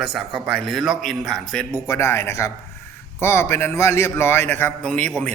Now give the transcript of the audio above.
รศัพท์เข้าไปหรือล็อกอินผ่าน Facebook ก็ได้นะครับ ก็เป็นอันว่าเรียบร้อยนะครับ ตรงนี้ผมเห็น